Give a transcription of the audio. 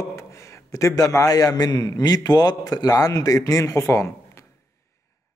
بتبدأ معايا من 100 واط لعند 2 حصان.